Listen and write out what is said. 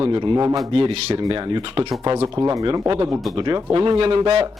Kullanıyorum. Normal diğer işlerimde, yani YouTube'da çok fazla kullanmıyorum. O da burada duruyor. Onun yanında